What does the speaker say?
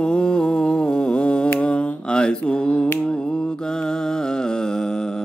አይጹቀ።